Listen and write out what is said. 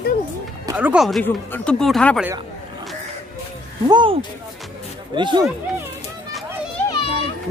रुको रिशु, तुमको उठाना पड़ेगा। वो रिशु।